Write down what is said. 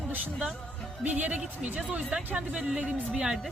Dışında bir yere gitmeyeceğiz. O yüzden kendi belirlediğimiz bir yerde.